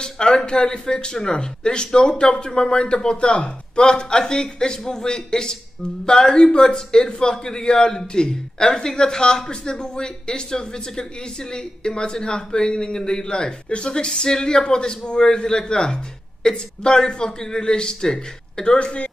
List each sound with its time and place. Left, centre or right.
0.0 s a man's voice: left
18.8 s a man's voice: left